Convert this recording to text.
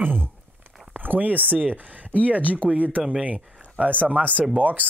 conhecer e adquirir também essa Masterbox.